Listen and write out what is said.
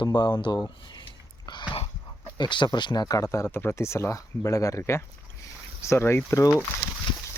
ತುಂಬ ಒಂದು ಯಕ್ಷ ಪ್ರಶ್ನೆ ಕಾಡ್ತಾ ಇರುತ್ತೆ ಪ್ರತಿ ಸಲ ಬೆಳೆಗಾರರಿಗೆ. ಸೊ ರೈತರು.